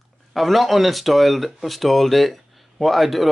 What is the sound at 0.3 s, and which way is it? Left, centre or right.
Speech, centre.